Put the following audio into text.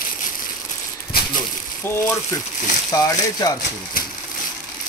लो जी, 450, 450 रुपये।